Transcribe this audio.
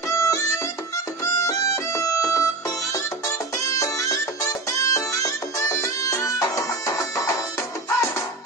(no speech)